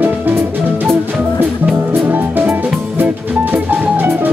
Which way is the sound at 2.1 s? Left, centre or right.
Right.